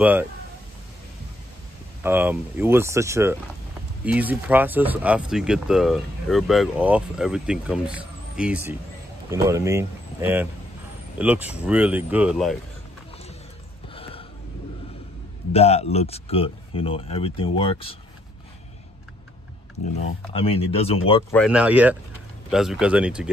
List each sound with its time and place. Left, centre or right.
0.0 s speech: centre
2.0 s speech: centre
13.9 s a sound: centre
15.5 s speech: centre
20.3 s speech: centre
21.3 s speech: centre